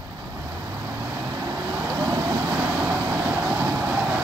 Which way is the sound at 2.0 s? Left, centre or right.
Right.